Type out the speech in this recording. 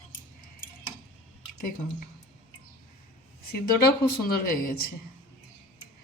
দেখুন, সিদ্ধটাও খুব সুন্দর হয়ে গেছে।